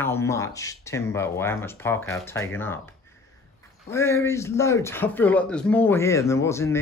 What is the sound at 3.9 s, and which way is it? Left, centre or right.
Speech, centre.